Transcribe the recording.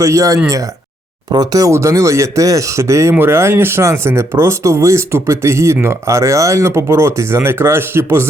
Протистояння. Проте у Данила є те, що дає йому реальні шанси не просто виступити гідно, а реально поборотись за найкращі позиції.